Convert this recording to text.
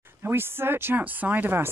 Now we search outside of